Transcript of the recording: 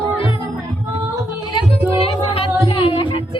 এরকম করে হাতটা দেখাচ্ছে।